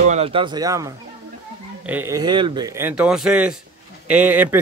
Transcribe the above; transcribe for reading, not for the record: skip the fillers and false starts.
En el altar se llama. Es él, ve. Entonces,